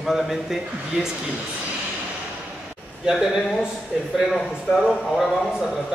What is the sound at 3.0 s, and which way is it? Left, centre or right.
A man's voice, centre.